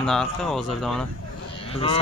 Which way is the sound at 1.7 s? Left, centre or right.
Centre.